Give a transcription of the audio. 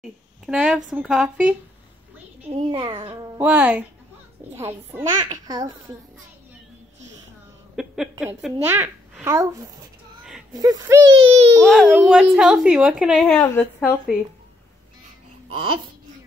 Can I have some coffee? No. Why? Because it's not healthy. It's not healthy. What's healthy? What can I have that's healthy?